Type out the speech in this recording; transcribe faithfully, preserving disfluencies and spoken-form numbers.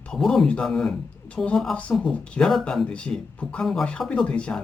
더불어민주당은 총선 압승 후 기다렸다는 듯이 북한과 협의도 되지 않은